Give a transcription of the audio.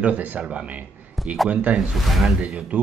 De Sálvame y cuenta en su canal de YouTube.